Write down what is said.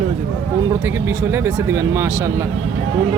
15 থেকে 20 হলে বেচে দিবেন। মাশাল্লাহ, 15।